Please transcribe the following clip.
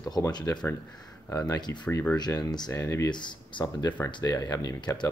A whole bunch of different Nike Free versions, and maybe it's something different today. I haven't even kept up.